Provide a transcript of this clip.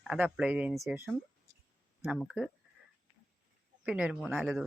അത് അപ്ലൈ ചെയ്തതിന് ശേഷം നമുക്ക് പിന്നെ ഒരു 3-4 ദിവസം.